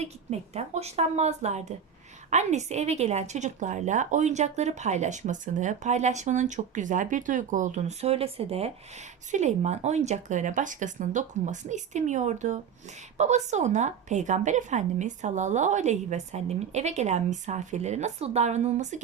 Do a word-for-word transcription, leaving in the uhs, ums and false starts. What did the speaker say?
Gitmekten hoşlanmazlardı. Annesi eve gelen çocuklarla oyuncakları paylaşmasını, paylaşmanın çok güzel bir duygu olduğunu söylese de Süleyman oyuncaklarına başkasının dokunmasını istemiyordu. Babası ona Peygamber Efendimiz sallallahu aleyhi ve sellemin eve gelen misafirlere nasıl davranılması